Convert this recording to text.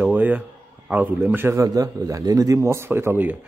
الشوايه على طول، يا اما اشغل ده ده، لأن دي مواصفه إيطالية.